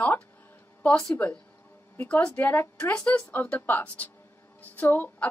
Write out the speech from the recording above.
Not possible because there are traces of the past. So